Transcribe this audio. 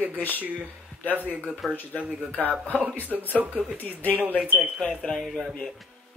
A good shoe, definitely a good purchase, definitely a good cop. Oh, these look so good with these Dino latex pants that I ain't dropped yet.